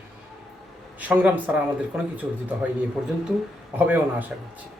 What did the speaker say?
সংগ্রাম ছাড়া আমাদের কোনো কিছু অর্জিত হয়নি এ পর্যন্ত, হবেও না আশা করছি।